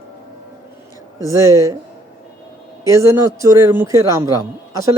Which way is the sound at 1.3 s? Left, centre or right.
Centre.